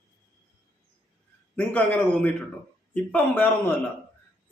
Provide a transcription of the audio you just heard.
നിങ്ങൾക്ക് അങ്ങനെ തോന്നിയിട്ടുണ്ടോ? ഇപ്പം വേറൊന്നുമല്ല.